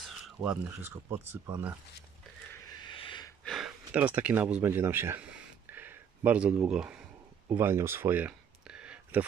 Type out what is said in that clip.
Ładnie wszystko podsypane. Teraz taki nawóz będzie nam się bardzo długo uwalniał swoje te.